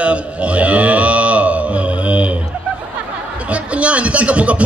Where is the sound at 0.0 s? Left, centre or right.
Right.